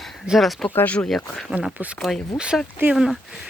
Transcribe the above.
Зараз покажу, як вона пускає вуса активно.